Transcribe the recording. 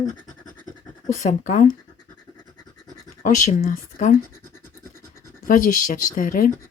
Ósemka, osiemnastka, 24.